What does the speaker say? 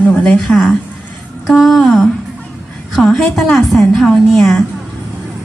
หนูเลยค่ะ ก็ ขอให้ตลาดแสนทองเนี่ย